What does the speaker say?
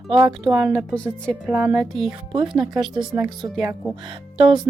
O aktualne pozycje planet i ich wpływ na każdy znak zodiaku. To